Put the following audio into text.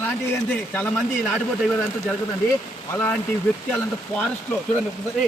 అలాంటివి అంటే చాలా మంది లాటిపోతే డ్రైవర్ అంతా జరుగుతుందండి. అలాంటి వ్యక్తి అలాంటి ఫారెస్ట్ లో చూడండి ఒకసారి.